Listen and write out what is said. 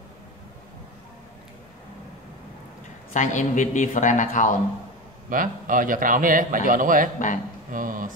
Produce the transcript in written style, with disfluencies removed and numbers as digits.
Sign in with different account. បាទយកក្រោមនេះហ៎បាទយកនោះហ៎ បាទ។ អូ។